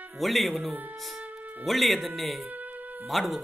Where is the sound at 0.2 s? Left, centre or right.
Centre.